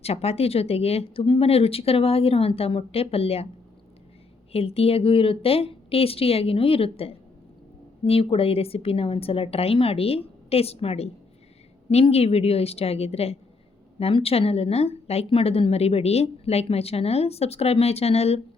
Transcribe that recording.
ಚಪಾತಿ ಜೊತೆಗೆ ತುಂಬಾ ರುಚಿಕರವಾಗಿರುವಂಥ ಮೊಟ್ಟೆ ಪಲ್ಯ ಹೆಲ್ತಿಯಾಗೂ ಇರುತ್ತೆ, ಟೇಸ್ಟಿಯಾಗಿಯೂ ಇರುತ್ತೆ. ನೀವು ಕೂಡ ಈ ರೆಸಿಪಿನ ಒಂದು ಸಲ ಟ್ರೈ ಮಾಡಿ, ಟೇಸ್ಟ್ ಮಾಡಿ. ನಿಮಗೆ ಈ ವಿಡಿಯೋ ಇಷ್ಟ ಆಗಿದ್ದರೆ ನಮ್ಮ ಚಾನಲನ್ನು ಲೈಕ್ ಮಾಡೋದನ್ನು ಮರಿಬೇಡಿ. Like my channel, subscribe my channel.